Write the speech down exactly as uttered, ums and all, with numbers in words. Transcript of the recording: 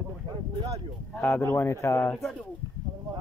هذا الوانيتات.